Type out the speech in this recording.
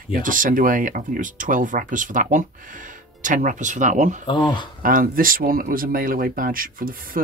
You had to send away, I think it was 12 wrappers for that one, 10 wrappers for that one. Oh. And this one was a mail away badge for the